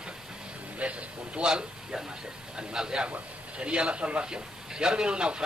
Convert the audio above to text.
En inglés es puntual y además es animal de agua, sería la salvación. Si ahora viene un naufragio,